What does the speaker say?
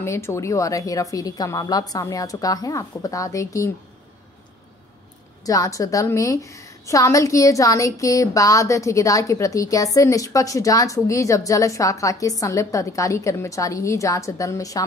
में चोरी और हेराफेरी का मामला अब सामने आ चुका है। आपको बता दें कि जांच दल में शामिल किए जाने के बाद ठेकेदार के प्रति कैसे निष्पक्ष जांच होगी, जब जल शाखा के संलिप्त अधिकारी कर्मचारी ही जांच दल में शामिल।